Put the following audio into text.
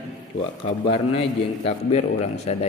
Wa kabarna jeung takbir urang sadaya.